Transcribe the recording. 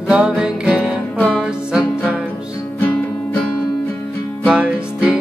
Loving can hurt sometimes, but it's still.